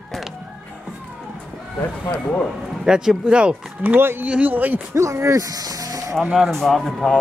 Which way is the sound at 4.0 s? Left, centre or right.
Right.